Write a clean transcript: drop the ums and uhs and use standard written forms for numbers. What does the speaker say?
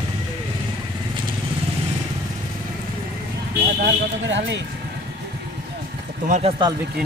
তোমার কাছে তাল বিক্রি।